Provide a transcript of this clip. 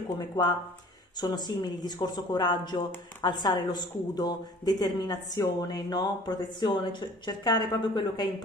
Come qua sono simili il discorso coraggio, alzare lo scudo, determinazione, no? Protezione, cioè cercare proprio quello che è.